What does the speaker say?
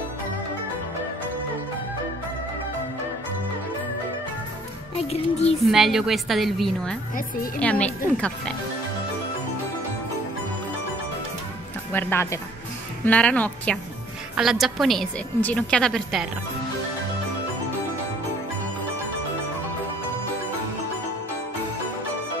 È grandissima. Meglio questa del vino, eh? Eh sì. E a me un caffè. No, guardatela. Una ranocchia alla giapponese, inginocchiata per terra.